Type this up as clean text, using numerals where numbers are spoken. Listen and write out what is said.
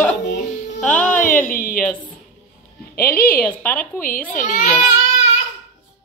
Ai, Elias. Elias, para com isso, Elias.